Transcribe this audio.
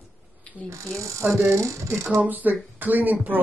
Limpieza. And then it comes the cleaning process.